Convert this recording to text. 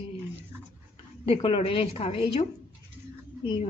de color en el cabello. Y